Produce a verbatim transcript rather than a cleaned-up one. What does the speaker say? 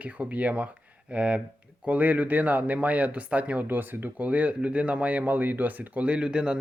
Об'ємах. Е, Коли людина не має достатнього досвіду, коли людина має малий досвід, коли людина